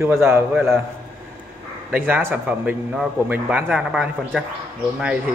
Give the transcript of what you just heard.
Chưa bao giờ gọi là đánh giá sản phẩm của mình bán ra nó bao nhiêu phần trăm. Hôm nay thì.